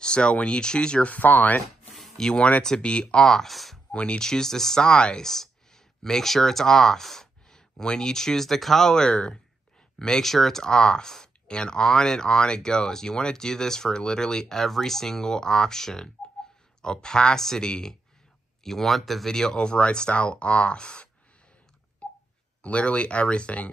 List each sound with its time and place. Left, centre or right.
0.0 s speech: left
1.0 s speech: left
2.1 s speech: left
3.4 s speech: centre
3.9 s speech: left
4.3 s speech: centre
5.2 s speech: centre
10.2 s speech: centre
19.6 s speech: left
22.0 s wail: left
22.6 s speech: left